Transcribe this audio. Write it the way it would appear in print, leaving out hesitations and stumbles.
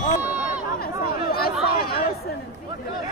I saw Allison.